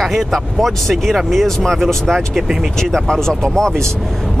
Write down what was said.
Carreta pode seguir a mesma velocidade que é permitida para os automóveis?